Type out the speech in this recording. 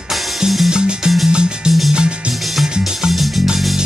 (no speech)